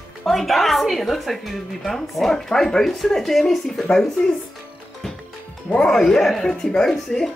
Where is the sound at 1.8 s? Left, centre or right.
Centre.